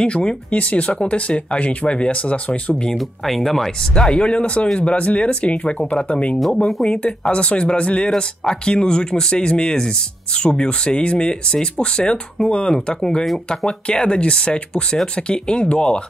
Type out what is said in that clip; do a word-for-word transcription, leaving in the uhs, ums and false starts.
Em junho, e se isso acontecer, a gente vai ver essas ações subindo ainda mais. Daí, olhando as ações brasileiras, que a gente vai comprar também no Banco Inter, as ações brasileiras aqui nos últimos seis meses subiu seis por cento no ano, tá com ganho, tá com uma queda de sete por cento, isso aqui em dólar.